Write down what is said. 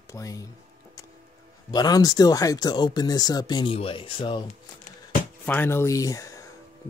Plane. But I'm still hyped to open this up anyway. So finally,